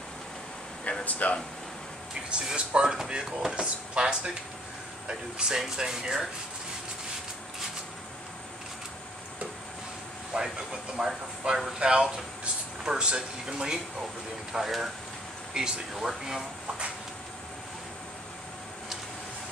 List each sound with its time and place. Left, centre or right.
1.0 s speech: left
2.5 s speech: right
10.3 s vehicle: right
11.0 s speech: centre
11.4 s speech: right
15.9 s speech: centre